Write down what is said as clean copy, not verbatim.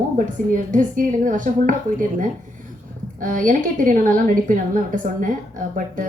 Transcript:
But senior சீரியலுக்கு வருஷம் ஃபுல்லாக போயிட்டே இருந்தேன். எனக்கே தெரியும் நான் நல்லா நடிப்பேன், நல்லா அவர்கிட்ட சொன்னேன். பட்.